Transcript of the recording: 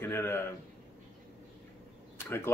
At a